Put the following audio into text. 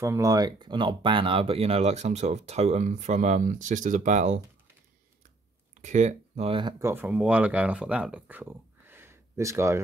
From like, well, not a banner, but you know, like some sort of totem from Sisters of Battle kit that I got from a while ago, and I thought that would look cool. This guy.